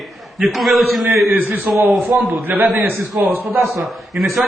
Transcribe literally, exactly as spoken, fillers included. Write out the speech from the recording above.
Яку вилучили з лісового фонду для ведення сільського господарства, і на сьогодні.